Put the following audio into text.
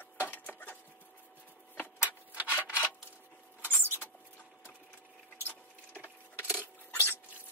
(no speech)